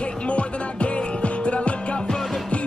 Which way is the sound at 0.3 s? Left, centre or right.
Left.